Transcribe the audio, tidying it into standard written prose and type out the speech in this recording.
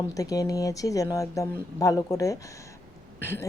থেকে নিয়েছি, যেন একদম ভালো করে।